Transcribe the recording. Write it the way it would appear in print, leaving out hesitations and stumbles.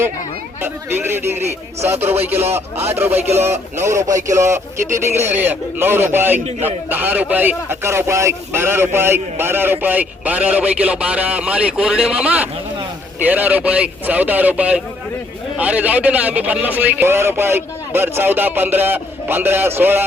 डिंगरी डिंगरी 7 रुपये किलो, 8 रुपये किलो, 9 रुपये किलो. किती डिंगरी रे? 9 रुपये, 10 रुपये, 11 रुपये, 12 रुपये, 12 रुपये, 12 रुपये किलो, 12. मालिक कोरडे मामा. 13 रुपये, 14 रुपये. अरे जाऊ दे ना, आम्ही 50. 16 रुपये बर, 14, 15, 15, 16.